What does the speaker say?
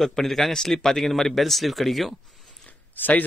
Work பண்ணிருக்காங்க. Sleeve பார்த்தீங்கன்னா இந்த மாதிரி பெல் ஸ்லீவ் கிடைக்கும். சைஸ்.